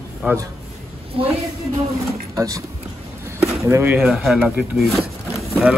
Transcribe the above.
आज ये देखो, ये है हैला के ट्रीज। हैला।